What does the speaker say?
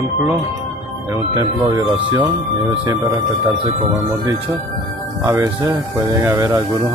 Es un templo de oración, debe siempre respetarse como hemos dicho. A veces pueden haber algunos